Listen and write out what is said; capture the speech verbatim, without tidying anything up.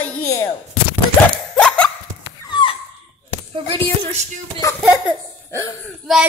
You. Her videos are stupid. My